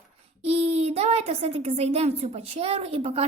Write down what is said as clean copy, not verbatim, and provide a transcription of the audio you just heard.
І давайте все-таки зайдемо в цю печеру і покажемо.